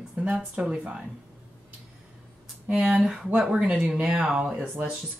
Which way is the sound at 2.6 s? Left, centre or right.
Centre.